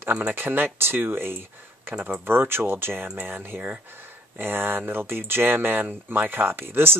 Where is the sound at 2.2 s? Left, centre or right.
Right.